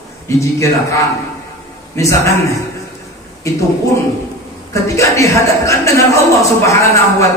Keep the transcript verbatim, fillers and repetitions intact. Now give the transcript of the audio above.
Dijikirakan. Misalkan itu pun ketika dihadapkan dengan Allah Subhanahu wa.